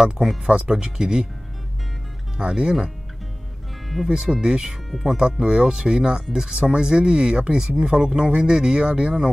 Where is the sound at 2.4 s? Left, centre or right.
Centre.